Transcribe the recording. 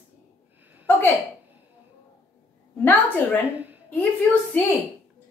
Okay. Now children, if you see